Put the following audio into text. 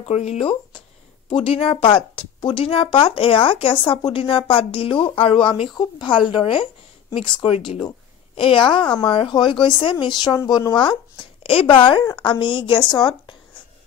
কৰিলোঁ পুদিনাৰ পাত। পুদিনাৰ পাত, এয়া কেঁচা পুদিনাৰ পাত দিলোঁ আৰু আমি খুব ভালদৰে মিক্স কৰি দিলোঁ। এয়া আমাৰ হৈ গৈছে মিশ্ৰণ বনোৱা। এইবাৰ আমি গেছত।